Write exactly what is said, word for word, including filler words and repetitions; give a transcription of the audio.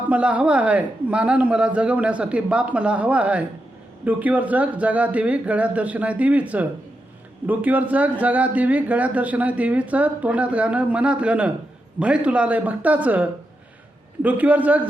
मला हवा आहे, मानानं मला जगवण्यासाठी बाप मला हवा आहे. डोकीवर जग जगा देवी, गळ्यात दर्शन आहे देवीचं. डोकीवर जग जगा देवी, गळ्यात दर्शन आहे देवीचं. तोंडात गाणं मनात गाणं, भय तुला आलंय भक्ताचं. डोकीवर जग.